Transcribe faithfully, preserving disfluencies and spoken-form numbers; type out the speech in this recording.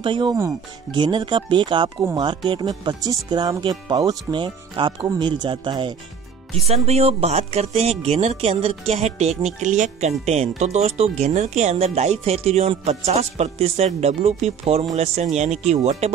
भाइयों गेनर का पैक आपको मार्केट में पच्चीस ग्राम के पाउच में आपको मिल जाता है। किसान भाइयों बात करते हैं गेनर के अंदर क्या है टेक्निकल या कंटेंट। तो दोस्तों गेनर के अंदर डाइफेथ्यूरॉन पचास प्रतिशत W P formulation यानी कि वाटेबल।